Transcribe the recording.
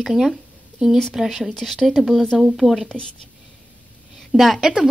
Коня. И не спрашивайте, что это было за упоротость. Да, это